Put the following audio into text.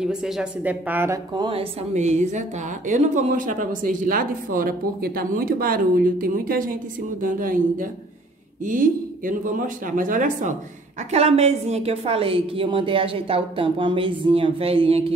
E você já se depara com essa mesa, tá? Eu não vou mostrar pra vocês de lá de fora, porque tá muito barulho, tem muita gente se mudando ainda. E eu não vou mostrar, mas olha só. Aquela mesinha que eu falei, que eu mandei ajeitar o tampo, uma mesinha velhinha que